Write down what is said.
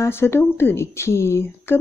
สะดุ้งตื่นอีกทีก็